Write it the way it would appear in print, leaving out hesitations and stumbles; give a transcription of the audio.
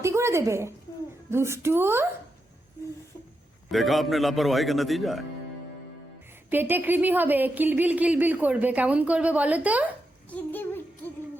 করে দেবে দুষ্টু। देखा आपने लापरवाही का नतीजा है। পেটে কৃমি হবে, কিলবিল কিলবিল করবে, কেমন করবে বলো তো?